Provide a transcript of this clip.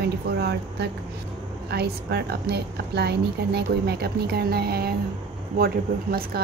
24 our तक eyes पर अपने अप्लाई नहीं करना है, कोई मेकअप नहीं करना है। Waterproof mascara.